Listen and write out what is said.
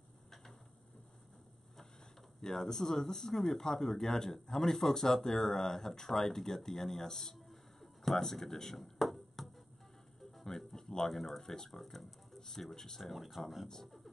Yeah, this is going to be a popular gadget. How many folks out there have tried to get the NES Classic Edition? Let me log into our Facebook and see what you say in the comments.